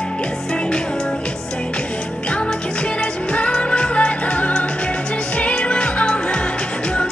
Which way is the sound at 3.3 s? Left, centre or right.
Left.